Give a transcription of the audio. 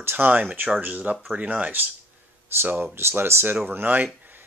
Time, it charges it up pretty nice. So just let it sit overnight.